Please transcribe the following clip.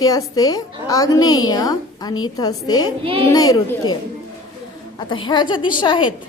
ते असते आग्नेय आणि इथं असते नैऋत्य. आता ह्या ज्या दिशा आहेत.